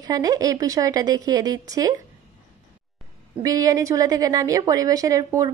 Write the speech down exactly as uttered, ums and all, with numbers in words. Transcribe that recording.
এখানে এই বিষয়টা দেখিয়ে দিচ্ছি। বিরিয়ানি চুলা থেকে নামিয়ে পরিবেশনের পূর্বে।